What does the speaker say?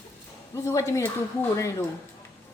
รู้สึกว่าจะมีแต่ตัวผู้นะนี่ลุง